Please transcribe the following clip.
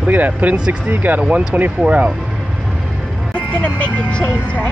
Look at that. Put in 60, got a 124 out. It's going to make it chase, right?